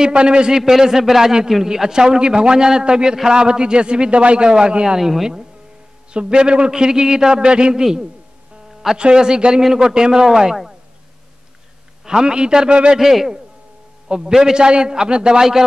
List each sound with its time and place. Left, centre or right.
0.0 s a man's voice: right
4.9 s speech: centre
6.1 s a man's voice: right
8.9 s a man's voice: right
12.0 s a man's voice: centre
12.9 s speech: centre
14.0 s a man's voice: right